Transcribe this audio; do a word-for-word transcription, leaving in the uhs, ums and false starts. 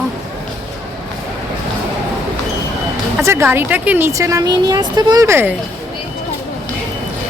আচ্ছা, গাড়িটাকে নিচে নামিয়ে নিয়ে আসতে বলবে?